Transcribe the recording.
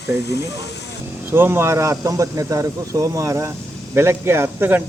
ಇದ್ದೀನಿ. ಸೋಮವಾರ 19ನೇ ತಾರೀಕು ಸೋಮವಾರ ಬೆಳಗ್ಗೆ 10 ಗಂಟೆ.